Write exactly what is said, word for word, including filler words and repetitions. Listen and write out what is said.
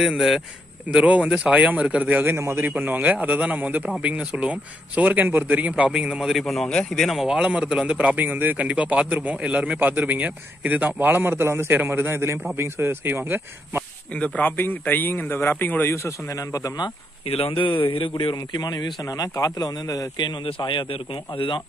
இந்த இந்த ரோ வந்து சாயாம இருக்கிறதுக்காக இந்த மாதிரி பண்ணுவாங்க. அதை தான் நம்ம வந்து ப்ராப்பிங்னு சொல்லுவோம். சுகர் கேன் பொறுத்த வரைக்கும் ப்ராப்பிங் இந்த மாதிரி பண்ணுவாங்க. இதே நம்ம வாழை மரத்துல வந்து ப்ராப்பிங் வந்து கண்டிப்பா பார்த்துருப்போம், எல்லாருமே பார்த்துருப்பீங்க. இதுதான் வாழை மரத்துல வந்து செய்யற மாதிரி தான் இதுலயும் ப்ராப்பிங் செய்வாங்க. இந்த ப்ராப்பிங், டையிங், இந்த விராப்பிங்கோட யூசஸ் வந்து என்னன்னு பார்த்தோம்னா, இதுல வந்து இருக்கக்கூடிய ஒரு முக்கியமான யூஸ் என்னன்னா, காத்துல வந்து இந்த கேன் வந்து சாயாது இருக்கணும். அதுதான்.